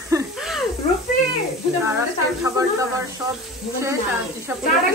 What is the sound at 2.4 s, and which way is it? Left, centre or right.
Speech, centre.